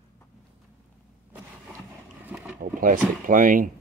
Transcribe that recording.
Old plastic plane.